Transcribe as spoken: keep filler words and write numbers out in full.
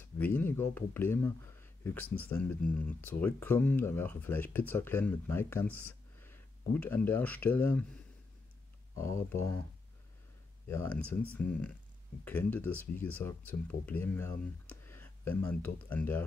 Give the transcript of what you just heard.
Weniger Probleme, höchstens dann mit dem Zurückkommen. Da wäre vielleicht Pizza Clan mit Mike ganz gut an der Stelle. Aber ja, ansonsten könnte das, wie gesagt, zum Problem werden, wenn man dort an der